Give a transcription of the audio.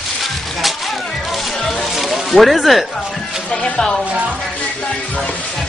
What is it? The hippo.